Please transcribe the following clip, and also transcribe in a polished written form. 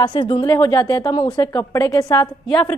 glasses धुंधले हो जाते हैं तो हम उसे कपड़े के साथ या फिर